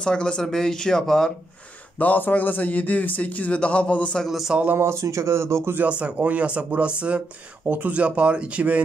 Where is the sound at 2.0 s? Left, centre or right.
Left.